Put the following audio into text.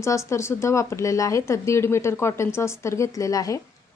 अस्तरसुद्धा वापरलेलं आहे. तर 1.5 मीटर कॉटनचं अस्तर घेतलेलं आहे.